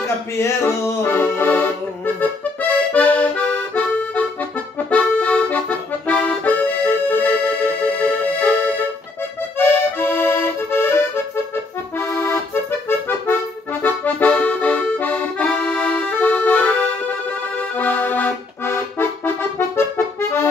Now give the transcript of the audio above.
Nunca pierdo.